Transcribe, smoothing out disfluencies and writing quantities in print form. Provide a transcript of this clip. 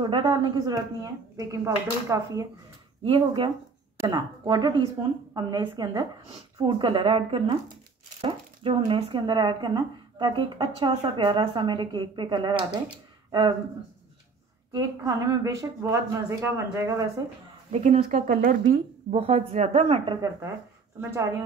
Soda डालने की ज़रूरत नहीं है, बेकिंग पाउडर ही काफ़ी है। ये हो गया इतना 1/4 टीस्पून हमने इसके अंदर food colour add करना है, जो हमने इसके अंदर ऐड करना है ताकि एक अच्छा सा प्यारा सा मेरे केक पे कलर आ जाए। केक खाने में बेशक बहुत मज़े का बन जाएगा वैसे, लेकिन उसका कलर भी बहुत ज़्यादा मैटर करता है। तो मैं चाह रही हूँ।